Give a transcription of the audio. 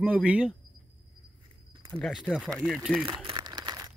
Come over here. I got stuff right here too.